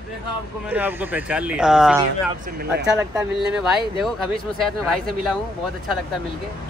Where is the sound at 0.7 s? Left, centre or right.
Centre.